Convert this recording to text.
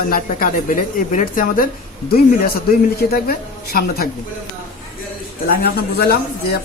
নাইফটা কাটে ব্লেড, এই ব্লেড আমাদের 2 মিলি আছে, 2 মিলি কি থাকবে, সামনে থাকবে। তাহলে আমি আপনার বুঝালাম যে।